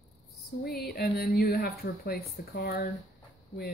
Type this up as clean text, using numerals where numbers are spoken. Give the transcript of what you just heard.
Sweet. And then you have to replace the card with.